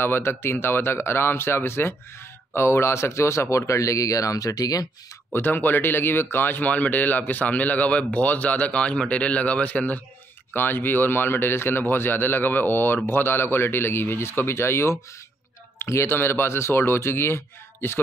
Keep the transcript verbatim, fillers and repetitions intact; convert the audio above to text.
तावा तक, तीन तावा तक आराम से आप इसे उड़ा सकते हो, सपोर्ट कर लेगी आराम से, ठीक है। उत्तम क्वालिटी लगी हुई है, कांच माल मटेरियल आपके सामने लगा हुआ है, बहुत ज़्यादा कांच मटेरियल लगा हुआ है इसके अंदर, कांच भी और माल मटेरियल इसके अंदर बहुत ज़्यादा लगा हुआ है और बहुत आला क्वालिटी लगी हुई है। जिसको भी चाहिए हो, ये तो मेरे पास से सोल्ड हो चुकी है, जिसको।